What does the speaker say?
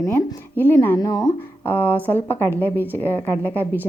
ಇಲ್ಲಿ ನಾನು ಸ್ವಲ್ಪ ಕಡಲೆಕಾಯಿ ಬೀಜ.